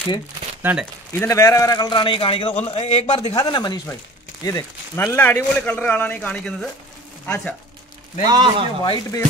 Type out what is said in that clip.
ദാണ്ടെ ഇതിന്റെ വേറെ വേറെ കളറാണ് ഈ കാണിക്കുന്നത്. ഒന്ന് ഏക് ബാർ ദിഖാ ദേനാ മനീഷ് ഭായി. ये देख, നല്ല അടിപൊളി കളറുകളാണ് ഈ കാണിക്കുന്നത്. ആച്ഛാ. Next देखिए, व्हाइट बेस।